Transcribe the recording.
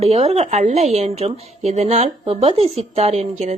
உடையவர்கள் அல்ல என்றும் இதனால் உபதேசித்தார் என்கிறது.